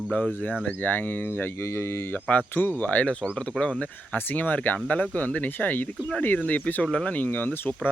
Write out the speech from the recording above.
Blouse, அந்த ஜாங்கிங், ஐயோ எப்பா தூ வாயில் சொல்கிறது கூட வந்து அசிங்கமாக இருக்குது. அந்தளவுக்கு வந்து நிஷா இதுக்கு முன்னாடி இருந்த எபிசோட்லலாம் நீங்கள் வந்து சூப்பராக.